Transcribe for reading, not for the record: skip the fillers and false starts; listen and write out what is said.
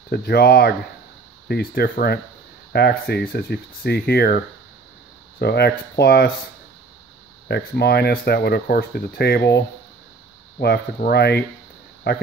To jog these different axes, as you can see here. So X plus, X minus, that would of course be the table, left and right. I can